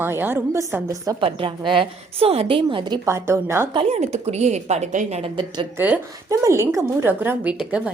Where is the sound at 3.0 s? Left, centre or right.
Right.